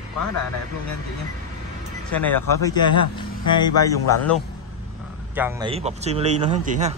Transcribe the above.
Quá đà đẹp luôn nha anh chị nha. Xe này là khỏi phải chê ha. Hai bay dùng lạnh luôn. Trần nỉ bọc simili nữa anh chị ha.